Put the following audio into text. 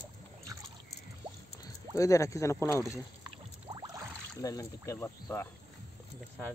ওই দেখ কি যেন পোনা উঠেছে। লাইলন টিকার বাচ্চা।